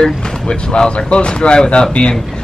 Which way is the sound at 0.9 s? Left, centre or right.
Left.